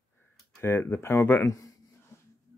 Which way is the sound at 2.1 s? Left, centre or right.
Left.